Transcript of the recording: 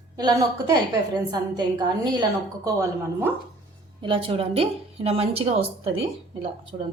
ఇలా నొక్కితే అయిపోయాయి ఫ్రెండ్స్, అంతే. ఇంకా అన్నీ ఇలా నొక్కుకోవాలి మనము. ఇలా చూడండి, ఇలా మంచిగా వస్తుంది. ఇలా చూడండి.